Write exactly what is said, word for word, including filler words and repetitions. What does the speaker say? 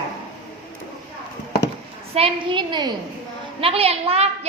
เส้นที่หนึ่งนักเรียนลาก